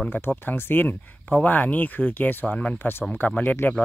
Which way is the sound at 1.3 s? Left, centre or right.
Left.